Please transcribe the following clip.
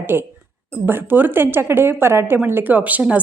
भरपूर त्यांच्याकडे पराठे म्हणले की ऑप्शन.